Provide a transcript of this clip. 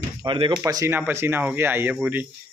और देखो पसीना पसीना हो गया आई है पूरी।